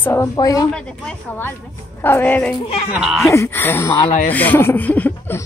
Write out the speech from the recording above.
Don Pollo. Hombre, después cabal, ¿ves? A ver. Es mala esa.